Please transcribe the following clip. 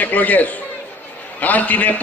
Εκλογές. Αν την